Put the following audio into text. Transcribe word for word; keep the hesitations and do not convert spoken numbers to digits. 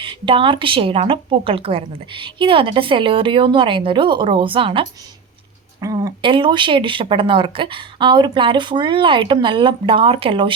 Dark ഷെയ്ഡാണ് പൂക്കൾക്ക് വരുന്നത്. ഇത് വന്നിട്ട് സെലേറിയോ എന്ന് പറയുന്നൊരു റോസാണ്. യെല്ലോ ഷെയ്ഡ് ഇഷ്ടപ്പെടുന്നവർക്ക് ആ ഒരു പ്ലാന്റ് ഫുള്ളായിട്ടും നല്ല ഡാർക്ക് യെല്ലോ.